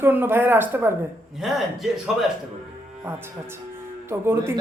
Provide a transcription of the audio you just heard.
অন্য ভাইয়েরা আসতে পারবে? হ্যাঁ, যে সবাই আসতে পারবে। আচ্ছা আচ্ছা, তো গরু তিনটা।